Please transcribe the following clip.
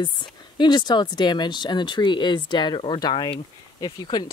You can just tell it's damaged and the tree is dead or dying. If you couldn't